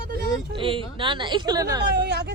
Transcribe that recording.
এই না না, এগুলো না। ওই আগে।